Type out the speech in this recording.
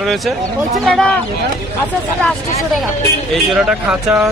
রয়েছে? ওই জোড়াটা খাঁচা ছাড়া 800 টাকা। এই জোড়াটা খাঁচা।